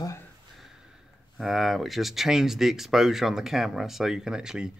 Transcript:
Which has changed the exposure on the camera so you can actually